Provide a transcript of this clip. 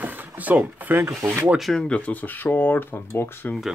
So, thank you for watching. That was a short unboxing.